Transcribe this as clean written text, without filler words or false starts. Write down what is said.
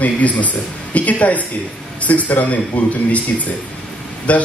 Бизнесы. И китайские с их стороны будут инвестиции. Даже